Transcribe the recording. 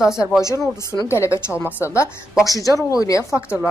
Azərbaycan ordusunun qələbə çalmasında başlıca rol oynayan faktorlardan.